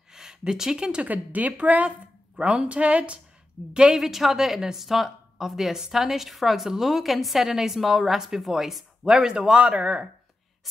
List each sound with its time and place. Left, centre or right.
0.1 s speech: centre
1.0 s a woman's voice: right